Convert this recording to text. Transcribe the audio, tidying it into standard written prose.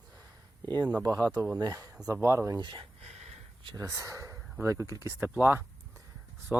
І набагато вони забарвленіші через велику кількість тепла.